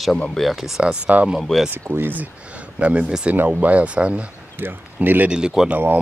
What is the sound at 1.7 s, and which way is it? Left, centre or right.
Speech, right.